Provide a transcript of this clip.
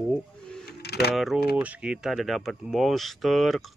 Terus kita ada dapat monster.